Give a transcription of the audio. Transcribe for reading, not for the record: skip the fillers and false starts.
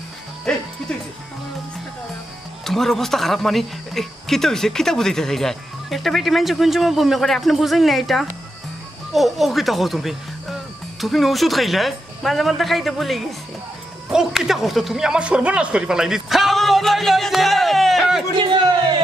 এই, কিতা অইছে? আমার অবস্থা খারাপ। তোমার অবস্থা খারাপ মানে? কিতা অইছে? কিতা বুঝাইতে চাইরায়? একটা বেটি মানষে কুন সময় বমি করে, আপনে বুঝইন না ইটা? ও কিতা কও তুমি? তুমি না ওষুধ খাইলায়? মাঝে মধ্যে খাইতে ভুলি গেছি। ও কিতা করছো তুমি? আমার সর্বনাশ করি ফালাই দিছো।